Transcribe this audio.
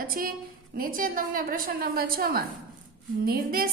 પછી નીચે તમને પ્રશ્ન નંબર 6માં નિર્દેશ.